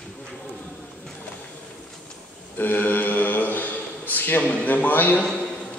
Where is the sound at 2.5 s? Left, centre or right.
Left.